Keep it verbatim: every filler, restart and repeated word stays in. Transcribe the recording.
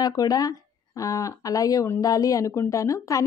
కూడా అలాగే ఉండాలి అనుకుంటాను. కానీ.